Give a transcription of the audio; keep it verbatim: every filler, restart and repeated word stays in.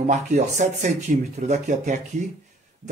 Eu marquei, ó, sete centímetros daqui até aqui.